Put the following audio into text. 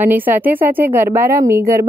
અને સાથે સાથે ગરબા રમી ગરબા.